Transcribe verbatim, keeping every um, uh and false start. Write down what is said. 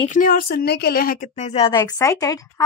देखने और सुनने के लिए हैं कितने ज्यादा एक्साइटेड।